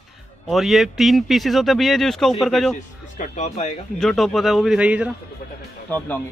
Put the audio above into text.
और ये 3 पीसेस होते हैं भैया, जो इसका ऊपर का जो इसका टॉप आएगा, जो टॉप होता है वो भी दिखाइए जरा। Top long.